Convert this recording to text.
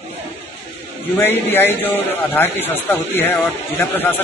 UIDAI जो आधार की संस्था होती है और जिला प्रशासन।